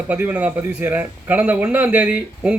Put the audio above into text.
பதிவு நான் பதிவு செய்கிறேன். கடந்த 1ஆம் தேதி.